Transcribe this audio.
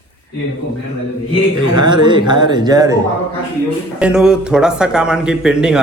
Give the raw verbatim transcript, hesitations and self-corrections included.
ए, खाया रे, खाया रे, जय रे. नो, थोडासा काम आणखी पेंडिंग.